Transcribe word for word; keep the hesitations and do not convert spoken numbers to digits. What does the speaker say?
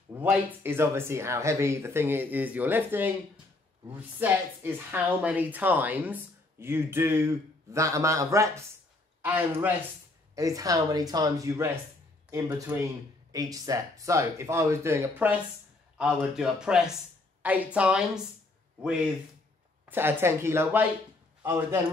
Weight is obviously how heavy the thing is you're lifting. Sets is how many times you do that amount of reps. And rest is how many times you rest in between each set. So if I was doing a press, I would do a press eight times with a ten kilo weight. I would then